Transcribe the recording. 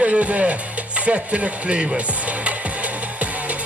Де сәттілік тілейміз.